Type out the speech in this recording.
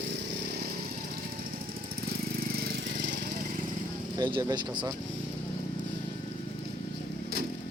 FC5 kasa.